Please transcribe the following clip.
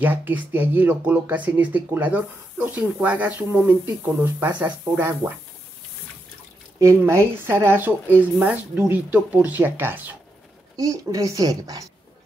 Ya que esté allí, lo colocas en este colador, los enjuagas un momentico, los pasas por agua. El maíz zarazo es más durito por si acaso. Y reservas.